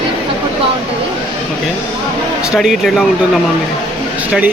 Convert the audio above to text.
Support బాగుంటుంది. Okay, study ఇట్లా ఎలా ఉంటుందమ్మా మీరు స్టడీ?